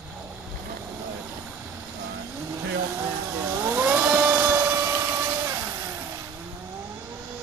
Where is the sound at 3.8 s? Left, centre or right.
Right.